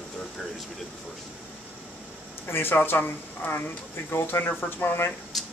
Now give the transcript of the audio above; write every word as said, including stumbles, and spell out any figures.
The third period as we did in the first. Any thoughts on, on the goaltender for tomorrow night?